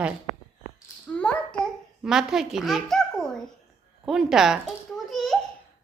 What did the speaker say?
মাথায় ক্লিপ। কোনটা?